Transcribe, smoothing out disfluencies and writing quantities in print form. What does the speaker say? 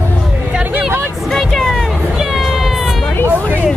Gotta get Hugs Strangers! Yay!